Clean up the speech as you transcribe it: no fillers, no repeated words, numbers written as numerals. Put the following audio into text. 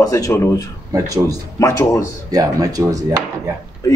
WaseTsholotsho. Majozi. Majozi. Yeah, Majozi, yeah.